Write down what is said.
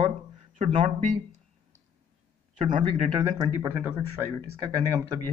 Should not be greater than 20% of its dry weight. इसका कहने का मतलब ये।